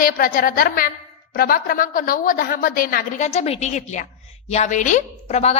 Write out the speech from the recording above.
प्रचारादरम्यान प्रभाग क्रमांक 9 व 10 मध्ये नागरिकांच्या भेटी घेतल्या. यावेळी प्रभागात.